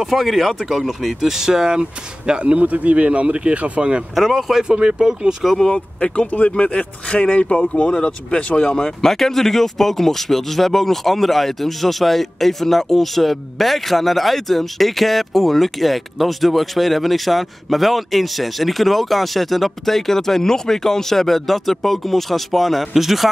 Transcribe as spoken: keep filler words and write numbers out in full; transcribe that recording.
Vangen, die had ik ook nog niet. Dus uh, ja, nu moet ik die weer een andere keer gaan vangen. En er mogen wel even wat meer Pokémons komen, want er komt op dit moment echt geen één Pokémon. En dat is best wel jammer. Maar ik heb natuurlijk heel veel Pokémon gespeeld, dus we hebben ook nog andere items. Dus als wij even naar onze bag gaan, naar de items. Ik heb, oeh, een Lucky Egg. Dat was dubbel X P, daar hebben we niks aan. Maar wel een Incense. En die kunnen we ook aanzetten. En dat betekent dat wij nog meer kans hebben dat er Pokémons gaan spawnen. Dus nu gaan